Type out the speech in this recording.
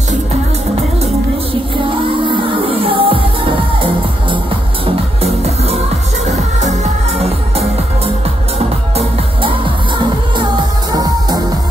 תן לי נשיקה. אני אוהבת את החום שלך עליי. איך אני אוהבת.